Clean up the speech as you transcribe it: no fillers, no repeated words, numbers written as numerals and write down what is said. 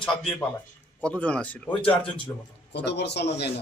ছাদ দিয়ে পালায়। কতজন আসছিল? ওই চারজন ছিল মতো। কত বড় সোনা গয়না?